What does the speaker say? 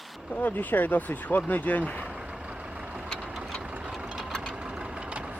To dzisiaj dosyć chłodny dzień.